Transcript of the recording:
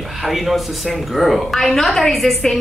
How do you know it's the same girl? I know that it's the same